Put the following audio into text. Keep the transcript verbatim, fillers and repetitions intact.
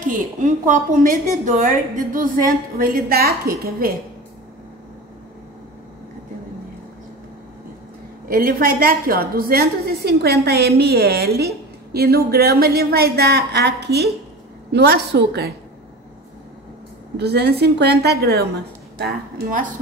Aqui, um copo medidor de duzentos, ele dá aqui, quer ver? Cadê o M L? Ele vai dar aqui, ó, duzentos e cinquenta mililitros e no grama ele vai dar aqui no açúcar, duzentos e cinquenta gramas, tá? No açúcar.